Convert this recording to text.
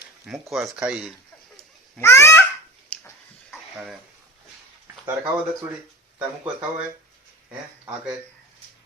મુખવાસ ખાઈ, મુખવાસ. અને તારે ખાવો દક્ષુડી? તારે મુખવાસ ખાવો હે? હે, આ કઈ.